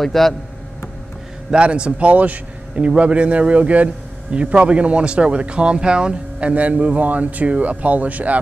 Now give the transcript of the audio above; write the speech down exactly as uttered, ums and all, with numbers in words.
Like that. That and some polish, and you rub it in there real good. You're probably gonna wanna start with a compound and then move on to a polish after.